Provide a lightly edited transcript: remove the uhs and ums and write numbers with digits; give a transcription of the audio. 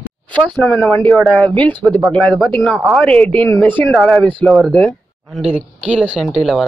First நம்ம இந்த வண்டியோட வீல்ஸ் பற்றி பார்க்கலாம். இது பார்த்தீங்கன்னா R18 machine alloy வீல்ஸில் வருது. அண்ட் இது கீழே சென்ட்ரியில் வர.